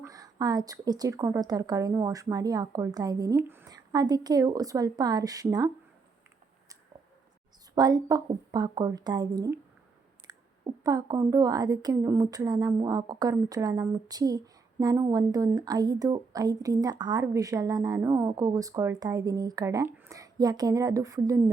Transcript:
ಹೆಚ್ಚಿಟ್ಕೊಂಡಿರೋ ತರಕಾರಿನೂ wash ಮಾಡಿ ಹಾಕ್ಕೊಳ್ತಾ ಇದ್ದೀನಿ. ಅದಕ್ಕೆ ಸ್ವಲ್ಪ ಅರಿಶಿನ, ಸ್ವಲ್ಪ ಉಪ್ಪು ಹಾಕ್ಕೊಳ್ತಾ ಇದ್ದೀನಿ. ಉಪ್ಪು ಹಾಕ್ಕೊಂಡು ಅದಕ್ಕೆ ಮುಚ್ಚಳನ, ಕುಕ್ಕರ್ ಮುಚ್ಚಳನ ಮುಚ್ಚಿ ನಾನು ಒಂದು 5ರಿಂದ 6 ವಿಷಲ್ನ ನಾನು ಕೂಗಿಸ್ಕೊಳ್ತಾ ಇದ್ದೀನಿ ಈ ಕಡೆ. ಯಾಕೆಂದರೆ ಅದು ಫುಲ್ಲು.